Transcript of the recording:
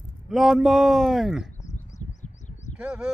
Landmine!